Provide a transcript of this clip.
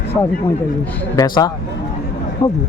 45। বেচা? হবে।